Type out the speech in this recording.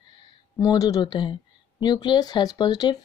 मौजूद होते हैं। Nucleus has positive.